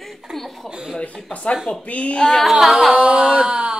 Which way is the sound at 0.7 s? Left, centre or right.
Centre.